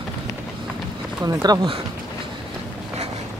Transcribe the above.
Con el tramo.